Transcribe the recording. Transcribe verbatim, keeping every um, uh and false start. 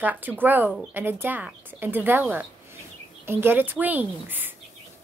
Got to grow and adapt and develop and get its wings.